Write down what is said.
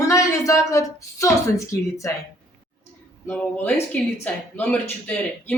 Комунальний заклад Сосонський ліцей. Нововолинський ліцей номер 4.